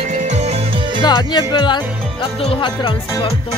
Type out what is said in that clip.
Да, не было долго транспорта.